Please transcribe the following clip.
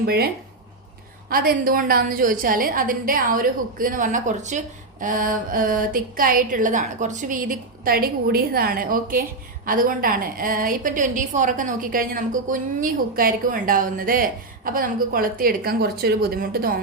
അതെന്തുകൊണ്ടാണെന്ന് ചോദിച്ചാൽ അതിന്റെ ആ ഒരു ഹുക്ക് എന്ന് പറഞ്ഞാൽ കുറച്ച് തിക്കായിട്ടുള്ളതാണ്, കുറച്ച് വീതി തടി കൂടിയതാണ്. ഓക്കെ, അതുകൊണ്ടാണ്. ഇപ്പം 24 ഒക്കെ നോക്കിക്കഴിഞ്ഞാൽ നമുക്ക് കുഞ്ഞി ഹുക്കായിരിക്കും ഉണ്ടാവുന്നത്. അപ്പോൾ നമുക്ക് കൊളുത്തിയെടുക്കാൻ കുറച്ചൊരു ബുദ്ധിമുട്ട് തോന്നും.